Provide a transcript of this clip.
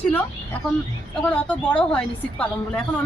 ছিল, এখন অত বড় হয়নি শিখ পালংগুলো, এখন।